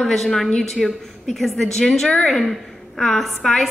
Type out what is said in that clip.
Television on YouTube because the ginger and spice.